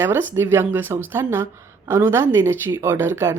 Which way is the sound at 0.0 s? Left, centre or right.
Centre.